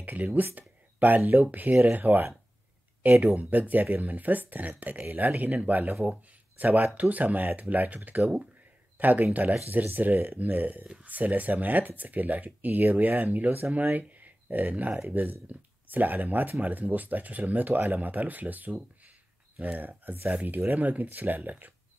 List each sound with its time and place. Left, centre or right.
0.0 s speech: right
7.0 s speech: right